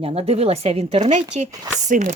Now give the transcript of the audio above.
Надивилася в інтернеті з цими.